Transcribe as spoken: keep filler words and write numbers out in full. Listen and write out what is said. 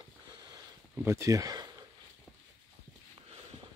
But yeah.